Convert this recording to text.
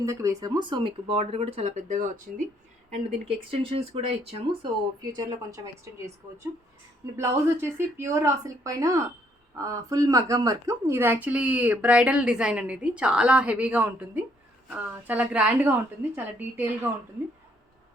కిందకి వేసాము. సో మీకు బార్డర్ కూడా చాలా పెద్దగా వచ్చింది. అండ్ దీనికి ఎక్స్టెన్షన్స్ కూడా ఇచ్చాము. సో ఫ్యూచర్లో కొంచెం ఎక్స్టెండ్ చేసుకోవచ్చు. బ్లౌజ్ వచ్చేసి pure raw silk పైన ఫుల్ మగ్గం వర్క్. ఇది actually bridal design అండి. ఇది చాలా హెవీగా ఉంటుంది, చాలా గ్రాండ్గా ఉంటుంది, చాలా డీటెయిల్గా ఉంటుంది.